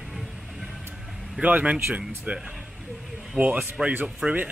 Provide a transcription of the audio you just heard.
The guys mentioned that water sprays up through it.